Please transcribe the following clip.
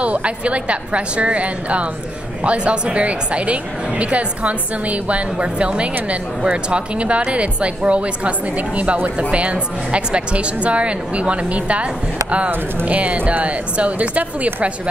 I feel like that pressure and is also very exciting because constantly when we're filming and then we're talking about it, it's like we're always constantly thinking about what the fans' expectations are, and we want to meet that. So there's definitely a pressure.